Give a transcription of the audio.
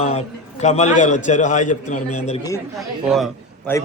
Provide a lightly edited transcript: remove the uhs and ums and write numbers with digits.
కమల్ గారు వచ్చారు, హాయ్ చెప్తున్నారు మీ అందరికీ.